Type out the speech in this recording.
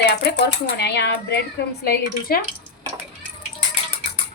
આપણે કરશું. અને અહીંયા બ્રેડ ક્રમ્સ લઈ લીધું છે.